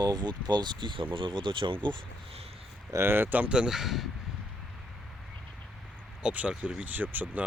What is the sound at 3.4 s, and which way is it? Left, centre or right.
Speech, centre.